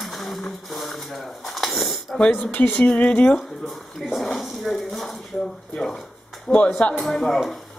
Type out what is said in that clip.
Where's the PC radio? It's a PC radio, not too sure. What is that?